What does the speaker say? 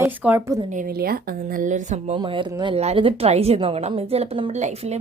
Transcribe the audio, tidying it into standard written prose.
കുഴപ്പമൊന്നും ഉണ്ടായിരുന്നില്ല. അത് നല്ലൊരു സംഭവമായിരുന്നു. എല്ലാവരും ഇത് ട്രൈ ചെയ്ത് നോക്കണം. ഇത് ചിലപ്പോൾ നമ്മുടെ ലൈഫിൽ.